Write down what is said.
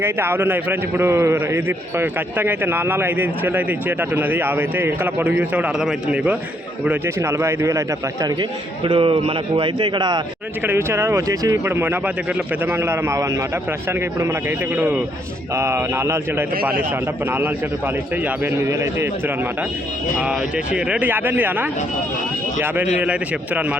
అయితే ఆవులు ఉన్నాయి ఫ్రెండ్స్. ఇప్పుడు ఇది ఖచ్చితంగా అయితే 4 4 5 5 చీరలు అయితే ఇచ్చేటట్టున్నది. ఆవైతే ఇంకా పొడుగు చూస్తే కూడా అర్థమవుతుంది మీకు. ఇప్పుడు వచ్చేసి 45,000 అయితే ప్రస్తుతానికి. ఇప్పుడు మనకు అయితే ఇక్కడ ఫ్రెండ్స్, ఇక్కడ చూసారా, వచ్చేసి ఇప్పుడు మొయినాబాద్ దగ్గరలో పెద్ద మంగళవారం ఆవు అనమాట. ప్రస్తుతానికి ఇప్పుడు మనకైతే ఇప్పుడు 4 4 చీరలు అయితే పాలిస్తా అంట. 4 4 చీరలు పాలిస్తే 58,000 అయితే చెప్తారు అనమాట. వచ్చేసి రేటు 58 అనా? 58,000 అయితే చెప్తారు అనమాట.